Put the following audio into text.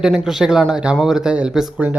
ഇനം കൃഷികളാണ് രാമപുരത്തെ LP സ്കൂളിന്റെ.